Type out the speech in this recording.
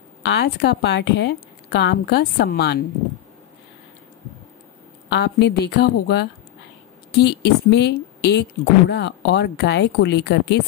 आज का पाठ है काम का सम्मान। आपने देखा होगा कि इसमें एक घोड़ा और गाय को लेकर के।